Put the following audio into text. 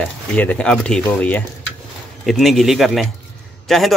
ये देखें, अब ठीक हो गई है। इतनी गीली कर लें चाहे तो।